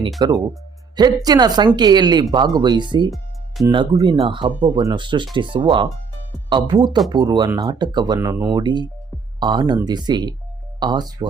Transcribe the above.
ಸೈನಿಕರು ಹೆಚ್ಚಿನ ಸಂಖ್ಯೆಯಲ್ಲಿ ಭಾಗವಹಿಸಿ ನಗುವಿನ ಹಬ್ಬವನ್ನು ಸೃಷ್ಟಿಸುವ ಅಭೂತಪೂರ್ವ ನಾಟಕವನ್ನು ನೋಡಿ ಆನಂದಿಸಿ ಆಸ್ವಾದಿಸಿ.